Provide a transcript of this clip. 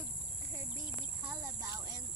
Her baby kalabaw and